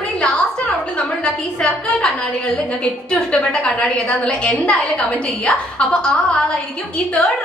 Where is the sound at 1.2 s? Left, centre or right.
Centre.